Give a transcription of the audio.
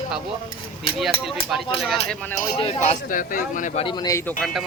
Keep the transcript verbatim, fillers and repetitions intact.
খাবো। দিদি আর শিল্পী বাড়ি চলে গেছে, মানে ওই যে ওই বাসটাতে মানে বাড়ি, মানে এই দোকানটা।